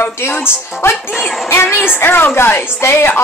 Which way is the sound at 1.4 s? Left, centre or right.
Left.